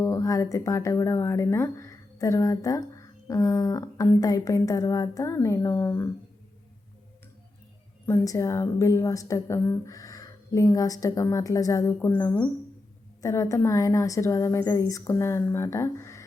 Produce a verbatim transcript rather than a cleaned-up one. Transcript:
హారతి పాట కూడా పాడిన. తర్వాత అంతా అయిపోయిన తర్వాత నేను మంచిగా బిల్వాష్టకం, లింగాష్టకం అట్లా చదువుకున్నాము. తర్వాత మా ఆయన ఆశీర్వాదం అయితే తీసుకున్నాను అనమాట.